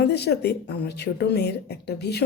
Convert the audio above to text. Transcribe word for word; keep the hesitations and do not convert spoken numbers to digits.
আমাদের সাথে আমার ছোট মেয়ের একটা ভীষণ।